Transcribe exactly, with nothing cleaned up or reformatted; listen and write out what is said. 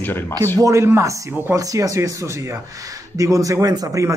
Che vuole il massimo, qualsiasi esso sia. Di conseguenza, prima